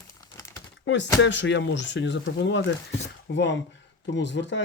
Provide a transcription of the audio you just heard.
Ось те, що я можу сьогодні запропонувати вам. Тому звертайтеся.